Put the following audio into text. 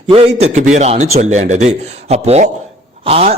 7 തക്ബീറാണ് ചൊല്ലേണ്ടത്. അപ്പോ ആ